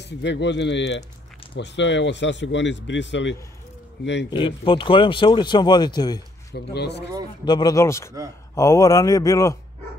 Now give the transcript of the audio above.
Dve godine je postojao, evo sad su ga oni izbrisali, ne interesuje. I pod kojom se ulicom vodite vi? Dobrodolska. Dobrodolska. Da. A ovo ranije bilo?